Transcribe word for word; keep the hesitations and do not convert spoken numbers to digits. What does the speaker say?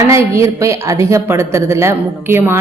பண ஈர்ப்பை அதிகப்படுத்துறதுல முக்கியமான.